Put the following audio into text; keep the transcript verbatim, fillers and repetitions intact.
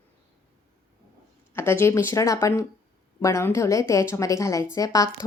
आता जे मिश्रण आपण बनवून ठेवलं आहे ते याच्यामध्ये घालायचं आहे. पाक.